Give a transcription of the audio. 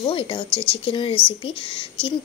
এটা হচ্ছে চিকেনের রেসিপি, কিন্তু।